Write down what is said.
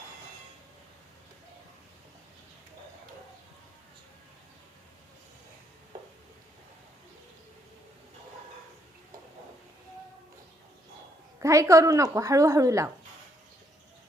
घाई करू नको, हळूहळू लाव.